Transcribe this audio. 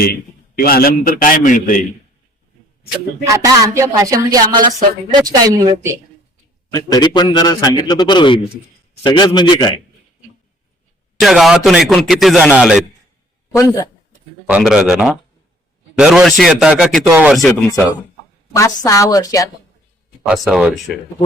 किंवा आल्यानंतर काय मिळतंय? आता आमच्या भाषेमध्ये आम्हाला सगळंच काय मिळते. पण तरी पण जरा सांगितलं तर बरं होईल. सगळंच म्हणजे काय? तुमच्या गावातून एकूण किती जण आलेत? 15. 15 जण. दरवर्षी येता का? कितवा वर्ष आहे तुमचा? 5-6 वर्षात. 5-6 वर्ष.